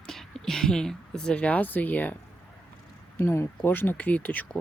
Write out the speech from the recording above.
І зав'язує, ну, кожну квіточку.